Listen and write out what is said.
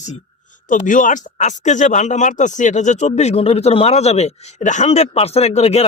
তো ভিউয়ার্স, আজকে যে বানটা মারতাছি এটা যে 24 ঘন্টার ভিতরে মারা যাবে, এটা 100% একবারে।